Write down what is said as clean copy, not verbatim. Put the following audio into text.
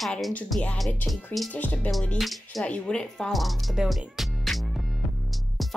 Patterns would be added to increase their stability so that you wouldn't fall off the building.